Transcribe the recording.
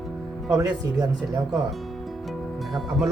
พอเมล็ด4 เดือนเสร็จแล้วก็ นะครับเอามา